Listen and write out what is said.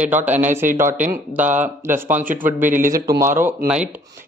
.nic.in. The response sheet would be released tomorrow night.